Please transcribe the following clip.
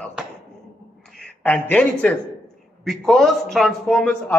And then it says, because transformers are